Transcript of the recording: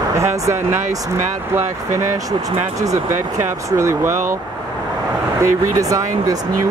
It has that nice matte black finish, which matches the bed caps really well. They redesigned this new